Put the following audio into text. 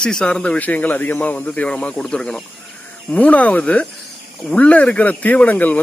சார்ந்த விஷயங்கள் அதிகமா வந்து தீவனமா கொடுத்துருக்கணும். மூணாவது, உள்ள இருக்கிற தீவனங்கள்.